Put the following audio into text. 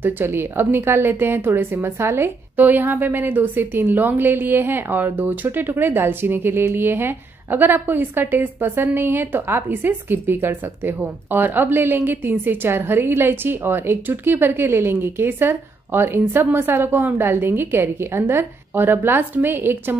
तो चलिए अब निकाल लेते हैं थोड़े से मसाले। तो यहाँ पे मैंने 2 से 3 लौंग ले लिए हैं और 2 छोटे टुकड़े दालचीनी के ले लिए हैं। अगर आपको इसका टेस्ट पसंद नहीं है तो आप इसे स्किप भी कर सकते हो। और अब ले लेंगे 3 से 4 हरी इलायची और एक चुटकी भर के ले लेंगे केसर। और इन सब मसालों को हम डाल देंगे कैरी के अंदर। और अब लास्ट में 1 चम्मच